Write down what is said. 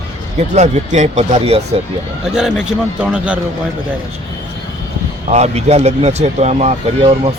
કેટલા વ્યક્તિ અહીં પધારી હશે અત્યારે? અત્યારે મેક્સિમમ 3000 લોકો અહીં પધાર્યા છે. આ બીજા લગ્ન છે તો એમાં કરિયાવરમાં.